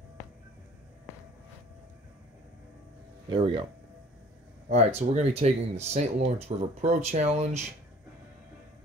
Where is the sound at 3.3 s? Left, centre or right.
Right.